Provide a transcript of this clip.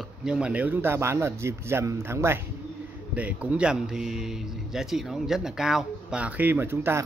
Nhưng mà nếu chúng ta bán vào dịp rằm tháng 7 để cúng rằm thì giá trị nó cũng rất là cao. Và khi mà chúng ta